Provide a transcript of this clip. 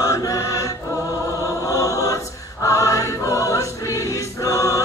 Nepoți ai voștri.